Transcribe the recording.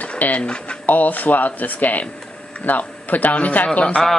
And all throughout this game. Now, put down your tackle and